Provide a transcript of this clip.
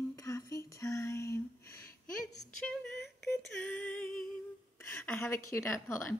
Coffee time. It's Chewbacca time. I have it queued up. Hold on.